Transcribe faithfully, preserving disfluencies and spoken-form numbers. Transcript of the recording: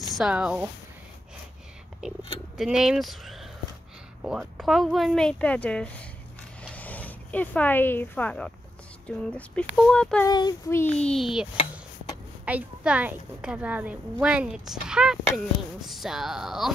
So the names were probably made better if I thought of doing this before, but we I think about it when it's happening, so.